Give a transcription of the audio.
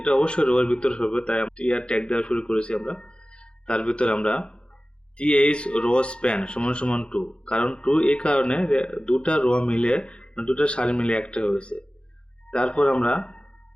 এটা অবশ্যই রোয়ের ভিতর হবে, তাই টিআর ট্যাগ দেওয়া শুরু করেছি আমরা। তার ভিতরে আমরা TH rho span সমান সমান 2, কারণ 2 এই কারণে যে দুটা রো মিলে, দুটা সারি মিলে একটা হয়েছে। তারপর আমরা